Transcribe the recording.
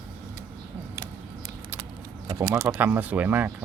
แต่ผมว่าเขาทำมาสวยมากครับ